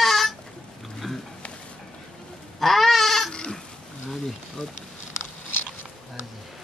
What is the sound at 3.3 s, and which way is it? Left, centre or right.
Goat, left.